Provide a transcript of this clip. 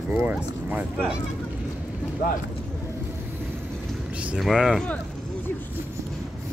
Бывает, снимай тоже. Снимаю.